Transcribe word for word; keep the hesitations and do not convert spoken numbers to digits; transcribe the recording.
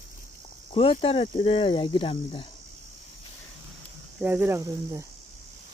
구월 달에 뜯어야 약이랍니다. 약이라 그러는데.